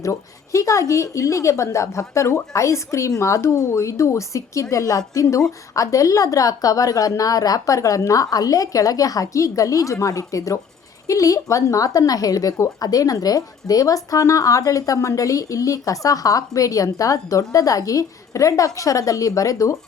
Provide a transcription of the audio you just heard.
ಹೀಗಾಗಿ ಇಲ್ಲಿಗೆ ಬಂದ ಭಕ್ತರು ಐಸ್ ಕ್ರೀಮ್ ಅದು ಇದು ಸಿಕ್ಕಿದ್ದೆಲ್ಲ ತಿಂದು ಅದೆಲ್ಲದರ ಕವರ್ಗಳನ್ನು, ರ್ಯಾಪರ್ಗಳನ್ನು ಅಲ್ಲೇ ಕೆಳಗೆ ಹಾಕಿ ಗಲೀಜು ಮಾಡಿಟ್ಟಿದ್ರು. ಇಲ್ಲಿ ಒಂದು ಮಾತನ್ನು ಹೇಳಬೇಕು, ಅದೇನೆಂದರೆ ದೇವಸ್ಥಾನ ಆಡಳಿತ ಮಂಡಳಿ ಇಲ್ಲಿ ಕಸ ಹಾಕಬೇಡಿ ಅಂತ ದೊಡ್ಡದಾಗಿ ರೆಡ್ ಅಕ್ಷರದಲ್ಲಿ ಬರೆದು.